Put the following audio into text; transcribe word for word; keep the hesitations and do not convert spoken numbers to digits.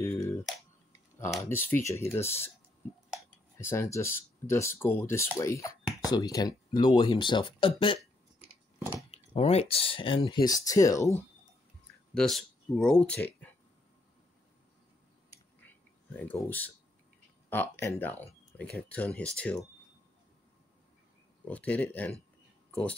To uh, this feature, he does his hands just does go this way, so he can lower himself a bit. All right, and his tail does rotate. It goes up and down. I can turn his tail, rotate it, and goes.